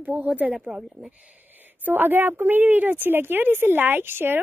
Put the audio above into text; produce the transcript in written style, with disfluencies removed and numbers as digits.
बहुत ज़्यादा प्रॉब्लम है। सो अगर आपको मेरी वीडियो अच्छी लगी हो तो इसे लाइक, शेयर।